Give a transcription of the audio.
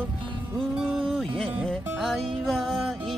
うえ愛は。